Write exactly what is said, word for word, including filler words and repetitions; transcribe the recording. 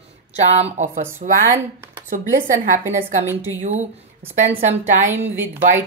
charm of a swan. So bliss and happiness coming to you. Spend some time with white.